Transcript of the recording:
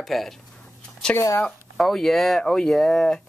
iPad. Check it out. Oh yeah, oh yeah.